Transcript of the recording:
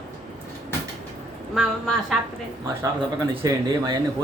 మా షాప్ రండి. మా షాప్ తప్పకుండా ఇచ్చేయండి. మా అన్ని.